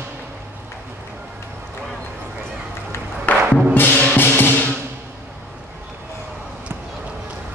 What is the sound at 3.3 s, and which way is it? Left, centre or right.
Music, left.